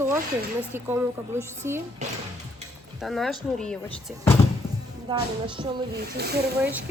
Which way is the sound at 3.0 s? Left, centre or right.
Centre.